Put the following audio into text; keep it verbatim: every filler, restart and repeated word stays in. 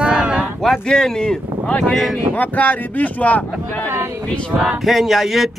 Wageni, Wageni mwakaribishwa mwakaribishwa Kenya yetu.